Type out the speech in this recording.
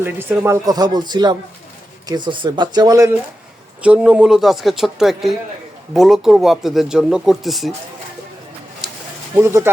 লেডিসের মাল কথা বলছিলাম, কেস হচ্ছে বাচ্চা মালের জন্য মূলত আজকে ছোট্ট একটি বলো করবো আপনাদের জন্য করতেছি। মূলত।